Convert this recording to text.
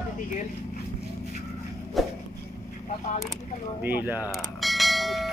Titigil. Tatali kita. Villa.